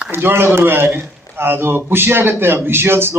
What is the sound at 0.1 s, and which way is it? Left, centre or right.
A man's voice, right.